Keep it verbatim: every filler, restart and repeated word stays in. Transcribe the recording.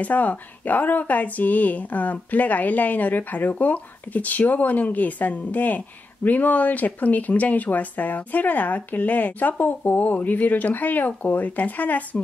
그래서 여러 가지 어, 블랙 아이라이너를 바르고 이렇게 지워보는 게 있었는데 리몰 제품이 굉장히 좋았어요. 새로 나왔길래 써보고 리뷰를 좀 하려고 일단 사놨습니다.